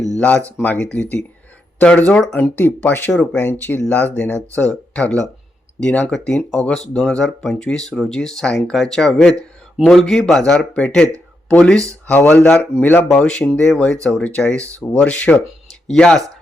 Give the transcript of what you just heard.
लाच मागितली होती. तडजोड अंती 500 रुपयांची लाच देण्याचं ठरलं. दिनांक 3 ऑगस्ट 2025 रोजी सायंकाळच्या वेळेत मोलगी बाजारपेठेत पोलीस हवालदार मिलाबाऊ शिंदे, वय 44 वर्ष, यास.